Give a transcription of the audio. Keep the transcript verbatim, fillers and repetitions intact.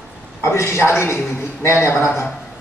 अभी उसकी शादी नहीं हुई थी, नया नया बना था।